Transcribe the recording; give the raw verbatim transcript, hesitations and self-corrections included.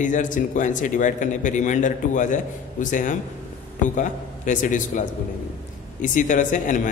Integer जिनको N से divide करने पे रिमाइंडर टू आ जाए, उसे हम टू का रेसिड्यूज क्लास बोलेंगे। इसी तरह से एन।